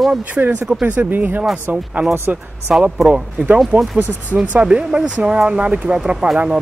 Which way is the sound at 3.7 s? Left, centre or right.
Right.